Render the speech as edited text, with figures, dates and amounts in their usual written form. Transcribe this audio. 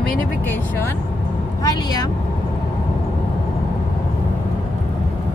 Mini vacation. Hi, Liam.